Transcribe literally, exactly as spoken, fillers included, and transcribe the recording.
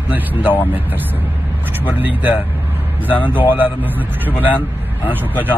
Ishni davom ettirsin. Kuch birlikda, bizani duolarimizni kuchi bilan mana shu ukajon.